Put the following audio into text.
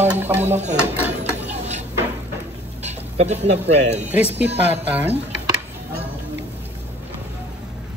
Ka muna, friend. Tapos na, friend. Crispy patan.